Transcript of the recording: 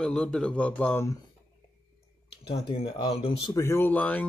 A little bit of I'm trying to think of them superhero line.